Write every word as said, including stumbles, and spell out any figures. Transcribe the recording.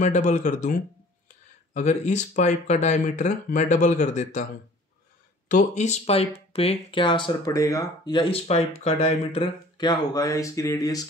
मैं डबल कर दूं, अगर इस पाइप का डायमीटर मैं डबल कर देता हूं तो इस पाइप पे क्या असर पड़ेगा, या इस पाइप का डायमीटर क्या होगा, या इसकी रेडियस।